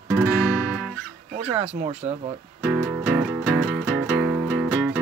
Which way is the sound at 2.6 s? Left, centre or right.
Centre.